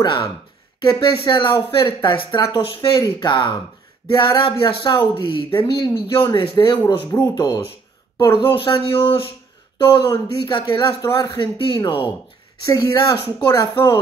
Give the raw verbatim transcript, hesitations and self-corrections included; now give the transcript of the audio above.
Que pese a la oferta estratosférica de Arabia Saudí de mil millones de euros brutos por dos años, todo indica que el astro argentino seguirá su corazón.